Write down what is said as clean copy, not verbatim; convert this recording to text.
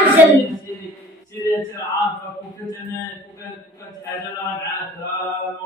سيري سيري، انت عارفه كون كنت أنا، كون كانت حاجة راه معاك راه.